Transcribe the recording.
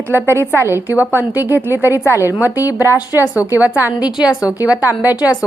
घेतलं तरी चालेल किंवा पंती घेतली तरी चालेल, मग ती ब्रासची असो किंवा चांदीची असो किंवा तांब्याची असो.